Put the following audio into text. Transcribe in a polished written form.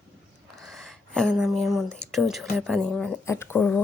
এখন আমি এর মধ্যে একটু ঝোলের পানি অ্যাড করব।